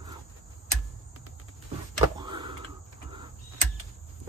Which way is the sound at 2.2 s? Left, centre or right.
Centre.